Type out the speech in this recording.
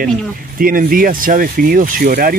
Mínimo. ¿Tienen días ya definidos y horarios?